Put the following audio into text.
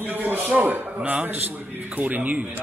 You're doing a show? No, I'm just recording you.